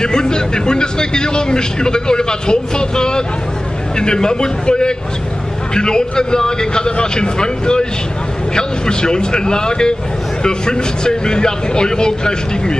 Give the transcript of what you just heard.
Die Bundesregierung mischt über den Euratom-Vertrag in dem Mammutprojekt Pilotanlage Cadarache in Frankreich, Kernfusionsanlage für 15 Milliarden Euro kräftig mit.